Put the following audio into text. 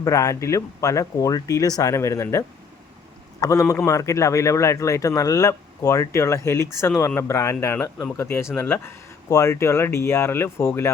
ബ്രാൻഡിലും പല ക്വാളിറ്റിയിലും സാധനം വരുന്നുണ്ട്. അപ്പോൾ നമുക്ക് മാർക്കറ്റിൽ അവൈലബിൾ ആയിട്ടുള്ള ഏറ്റവും നല്ല ക്വാളിറ്റിയുള്ള ഹെലിക്സ് എന്ന് പറഞ്ഞ ബ്രാൻഡാണ്. നമുക്ക് അത്യാവശ്യം നല്ല ക്വാളിറ്റിയുള്ള DRL fog.